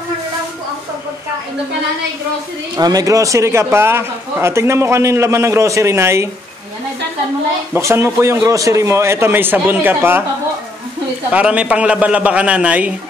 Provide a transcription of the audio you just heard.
Lang po ang pagpagkain. Ito pa, nanay, grocery. Ah, may grocery ka pa. Ah, tignan mo kung ano yung laman ng grocery, Nay. Ayan, nay, buksan mo, nay. Buksan mo po yung grocery mo. Ito, may sabon ka pa. Po. Para may panglaba-laba ka, Nanay.